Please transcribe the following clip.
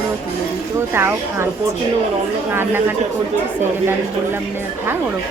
তুলে দিচ্ছি, ও তাও কাঁদছে, কান্নাকাটি করছে। সেই জন্য আমি বললাম না থাক, ওর।